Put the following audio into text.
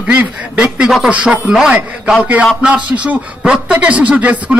Grief, ব্যক্তিগত শোক নয়। কালকে আপনার শিশু, প্রত্যেকের শিশু যে স্কুলে।